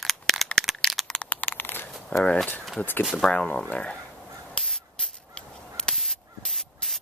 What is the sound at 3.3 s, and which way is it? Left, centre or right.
Speech, left.